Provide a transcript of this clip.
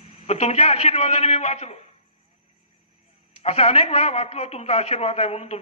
पण तुमच्या आशीर्वादाने मी वाचलो. असं अनेक वेळा वाचलो, तुमचा आशीर्वाद आहे म्हणून.